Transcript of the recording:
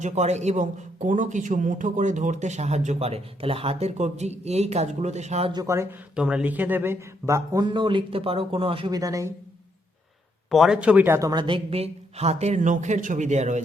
করে এবং কোনো কিছু মুঠো করে ধরতে সাহায্য করে। তাহলে হাতের কবজি এই কাজগুলোতে সাহায্য করে। তোমরা লিখে দেবে বা অন্যও লিখতে পারো, কোনো অসুবিধা নেই। পরের ছবিটা তোমরা দেখবে হাতের নখের ছবি দেওয়া রয়েছে।